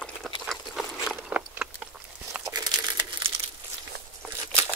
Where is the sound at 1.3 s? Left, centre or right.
Right.